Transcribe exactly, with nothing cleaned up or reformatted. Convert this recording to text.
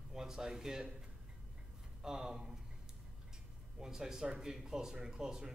Once I get, um, once I start getting closer and closer.